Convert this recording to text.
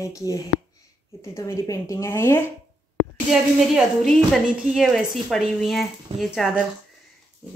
एक ये है, इतनी तो मेरी पेंटिंग है। ये अभी मेरी अधूरी बनी थी, ये वैसी पड़ी हुई हैं ये चादर।